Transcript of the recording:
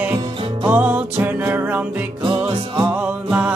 All turn around because all my